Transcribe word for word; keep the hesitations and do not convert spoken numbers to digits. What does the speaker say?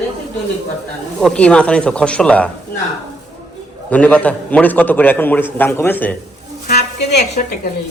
ও কি মাছ আনিছো? খসলা? না। ধনে পাতা। মরিচ কত করে এখন? মরিচ দাম কমেছে? হাফ কেজি একশো টাকা।